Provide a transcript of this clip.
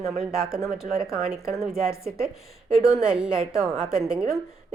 നമ്മൾ ഉണ്ടാക്കുന്ന മറ്റുള്ളവരെ കാണിക്കണം എന്ന് വിചാരിച്ചിട്ട് ഇടുമെന്നല്ല കേട്ടോ. അപ്പോൾ എന്തെങ്കിലും